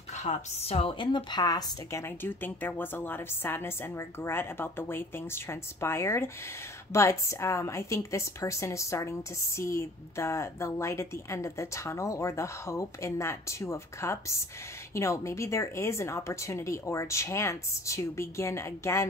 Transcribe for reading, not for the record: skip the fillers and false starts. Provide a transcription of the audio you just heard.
Cups. So in the past, again, I do think there was a lot of sadness and regret about the way things transpired. But I think this person is starting to see the light at the end of the tunnel, or the hope in that Two of Cups. You know, maybe there is an opportunity or a chance to begin again.